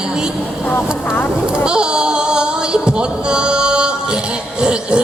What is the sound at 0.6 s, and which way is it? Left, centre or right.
Speech, left.